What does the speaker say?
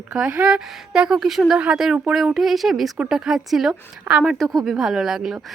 খাওয়ায়। হ্যাঁ দেখো কি সুন্দর হাতের উপরে উঠে এসে বিস্কুটটা খাচ্ছিল, আমার তো খুবই ভালো লাগলো।